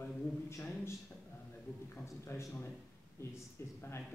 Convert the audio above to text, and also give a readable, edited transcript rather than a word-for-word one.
Will be changed, there will be consultation on it, is bad.